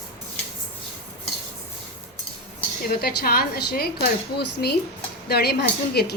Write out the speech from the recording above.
हे बघा, छान असे खरपूस मी धणे भाजून घेतले.